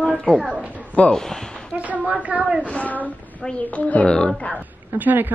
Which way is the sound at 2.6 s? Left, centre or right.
Left.